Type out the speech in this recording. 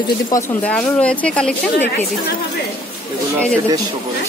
যদি পছন্দ হয়। আরো রয়েছে কালেকশন, দেখিয়ে দিচ্ছি। এই যে দেখুন।